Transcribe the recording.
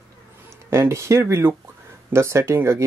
And here we look the setting again.